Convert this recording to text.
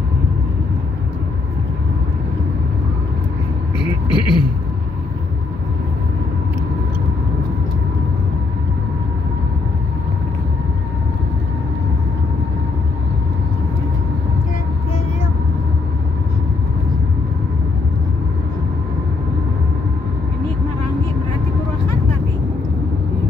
Ini Maranggi berarti Purwakarta, Bi.